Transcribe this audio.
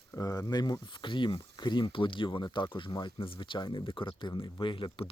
Крім плодів, вони також мають незвичайний декоративний вигляд.